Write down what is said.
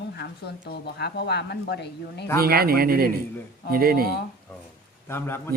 ลุงหำส่วนตัวบ่คะเพราะว่ามันบ่ได้อยู่ใน นี่ไงนี่ไงนี่เด้นี่ เลย นี่เด้นี่ อ๋อ ตามหลักมัน